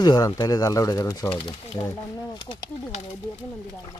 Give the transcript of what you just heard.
হরান তাহলে জালটা উঠে যাবেন সহজে। হ্যাঁ। কত।